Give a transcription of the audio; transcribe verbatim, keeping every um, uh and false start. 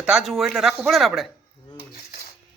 તાજું હોય એટલે રાખવું પડે ને આપણે.